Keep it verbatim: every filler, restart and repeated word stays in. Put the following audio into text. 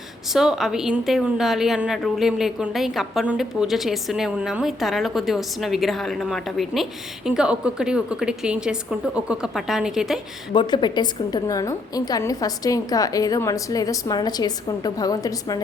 So అవి ఇంతే ఉండాలి అన్న రూల్ ఏం లేకుండా ఇంకా అప్పటి నుండి పూజ చేస్తూనే ఉన్నాము. ఈ తరాల కొద్దీ వస్తున్న విగ్రహాలు అన్నమాట వీటిని. ఇంకా ఒక్కొక్కటి ఒక్కొక్కటి క్లీన్ చేసుకుంటూ ఒక్కొక్క పటానికి అయితే బొట్లు పెట్టేసుకుంటున్నాను. ఇంకా అన్ని ఫస్ట్ ఇంకా ఏదో మనసులో ఏదో స్మరణ చేసుకుంటూ భగవంతుడి స్మరణ.